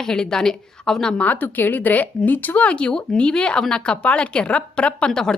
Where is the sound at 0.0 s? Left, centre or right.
Centre.